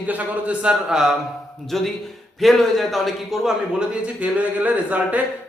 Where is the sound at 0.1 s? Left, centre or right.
Centre.